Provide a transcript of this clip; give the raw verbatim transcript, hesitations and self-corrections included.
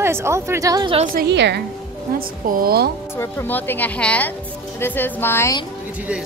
It's all three dollars also here. That's cool. So we're promoting a hat. This is mine.